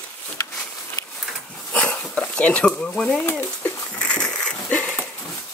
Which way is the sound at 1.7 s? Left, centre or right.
Left.